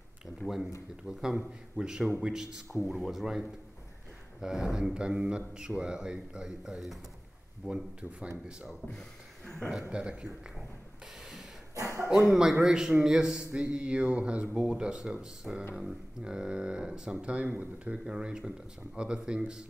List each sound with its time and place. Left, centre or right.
0.4 s speech: centre
1.0 s a man's voice: centre
7.7 s speech: right
9.8 s a man's voice: centre
11.7 s a sound: right
12.1 s a man's voice: centre